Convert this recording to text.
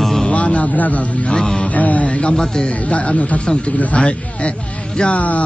ワーナーブラザーズにはね、頑張ってたくさん売ってください。はい。じゃあ。